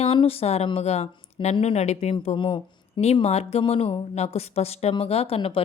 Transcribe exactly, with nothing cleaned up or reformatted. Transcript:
హృదయానుసారముగా నన్ను నడిపింపుము. నీ మార్గమును నాకు స్పష్టముగా కనప.